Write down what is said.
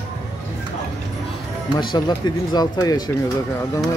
Maşallah dediğimiz 6 ay yaşamıyor zaten. Adamı.